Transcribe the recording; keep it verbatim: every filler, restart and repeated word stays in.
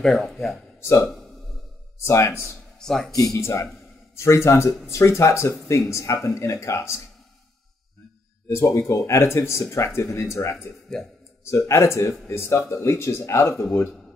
Barrel, yeah. So, science. Science. Geeky time. Three times, three types of things happen in a cask. There's what we call additive, subtractive, and interactive. Yeah. So additive is stuff that leaches out of the wood.